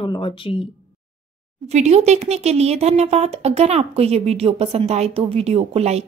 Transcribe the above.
Video देखने के लिए धन्यवाद। अगर आपको ये वीडियो पसंद आए तो वीडियो को लाइक।